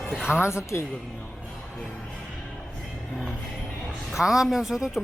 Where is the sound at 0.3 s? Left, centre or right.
Left.